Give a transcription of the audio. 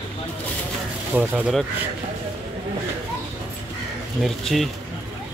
थोड़ा सा अदरक, मिर्ची।